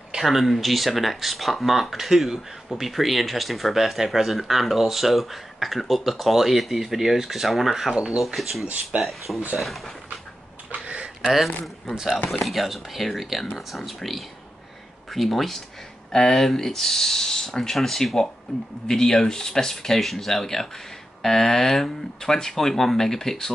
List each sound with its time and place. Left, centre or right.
0.2 s speech: centre
7.9 s speech: right
8.4 s speech: centre
8.9 s speech: right
9.6 s speech: centre
11.3 s speech: centre
15.0 s speech: centre